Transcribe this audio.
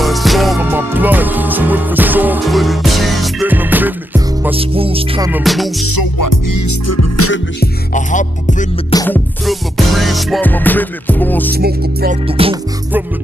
It's all in my blood, so if it's all for the cheese, then I'm in it. My screws kinda loose, so I ease to the finish. I hop up in the coupe, feel a breeze while I'm in it, blowing smoke about the roof from the